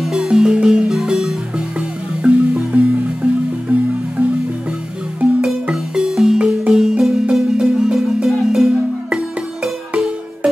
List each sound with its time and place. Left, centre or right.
0.0 s music: centre
5.7 s music: centre